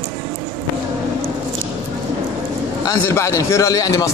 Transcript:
انزل بعد inferiorly عندي.